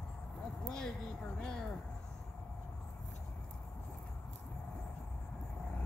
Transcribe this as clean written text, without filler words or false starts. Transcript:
That's way deeper there.